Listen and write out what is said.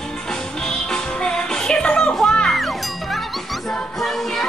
เฮียตลกว่ะ